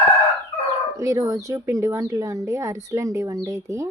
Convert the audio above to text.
ఈరోజు పిండి వంటలు అండి, అరిసెలండి వండేది.